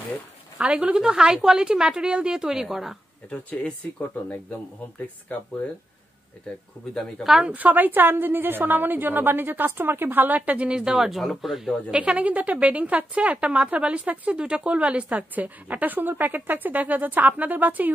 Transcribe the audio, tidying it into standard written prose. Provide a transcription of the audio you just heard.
আর এগুলো কিন্তু high quality material দিয়ে তৈরি করা। এটা হচ্ছে এসি কটন, একদম হোমটেক্স কাপড়ের। এটা খুবই দামি কাপড়, কারণ সবাই চান যে নিজের সোনামণির জন্য বা নিজের কাস্টমারকে ভালো একটা জিনিস দেওয়ার জন্য। ভালো প্রোডাক্ট দেওয়ার জন্য। এখানে কিন্তু একটা বেডিং থাকছে, একটা মাথার বালিশ থাকছে, দুইটা কোল বালিশ থাকছে, একটা সুন্দর প্যাকেট থাকছে। দেখা যাচ্ছে আপনাদের বাচ্চা।